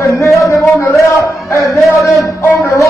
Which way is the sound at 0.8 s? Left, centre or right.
Left.